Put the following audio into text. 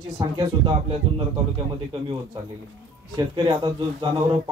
संख्या सुद्धा आपल्या जुन्नर तालुक्यामध्ये कमी होत चाललेली. शेतकरी आता जो जनावर.